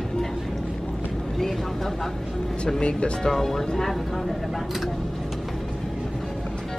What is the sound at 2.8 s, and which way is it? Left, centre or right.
Speech, left.